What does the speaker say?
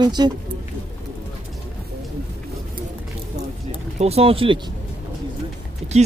93lik.